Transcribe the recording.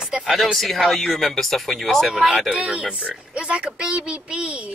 I don't see how you remember stuff when you were 7. I don't even remember it. It was like a baby bee.